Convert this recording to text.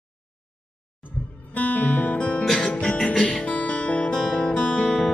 (no speech)